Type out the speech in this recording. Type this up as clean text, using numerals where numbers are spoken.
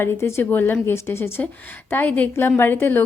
বাড়িতে যে বললাম গেস্ট এসেছে, তাই দেখলাম বাড়িতে লোক।